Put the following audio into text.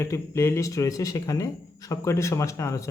একটি play list রয়েছে, সেখানে সবকটি সমাস নিয়ে আলোচনা।